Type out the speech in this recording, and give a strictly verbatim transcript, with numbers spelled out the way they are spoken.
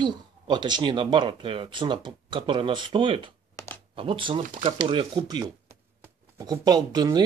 А точнее наоборот, цена, по которой она стоит, а вот цена, по которой я купил. Покупал ди эн.